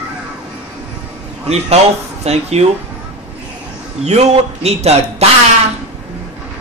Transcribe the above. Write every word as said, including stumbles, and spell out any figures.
I need health, thank you. You need to die!